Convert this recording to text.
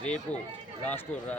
రేపు లాస్ట్.